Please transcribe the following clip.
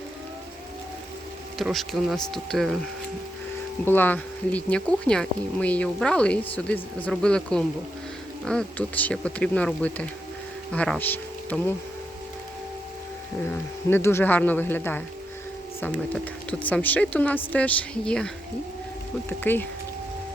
Трошки у нас тут була літня кухня, і ми її убрали і сюди зробили клумбу. А тут ще потрібно робити гараж, тому не дуже гарно виглядає сам метод. Тут самшит у нас теж є. І ось такий.